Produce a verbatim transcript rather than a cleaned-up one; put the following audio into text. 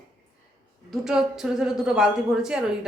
দুটো ছোটো ছোটো দুটো বালতি ভরেছি আর ওই।